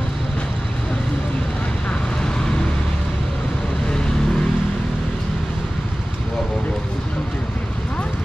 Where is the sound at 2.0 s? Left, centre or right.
Centre.